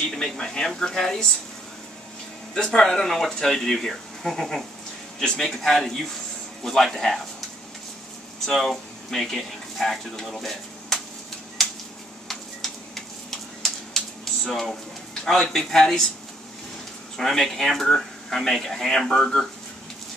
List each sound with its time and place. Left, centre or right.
0.1 s speech: centre
2.5 s speech: centre
8.5 s speech: centre
12.3 s a sound: centre
15.5 s speech: centre
17.2 s speech: centre